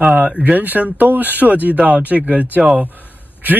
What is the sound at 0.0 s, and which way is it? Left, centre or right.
Speech, right.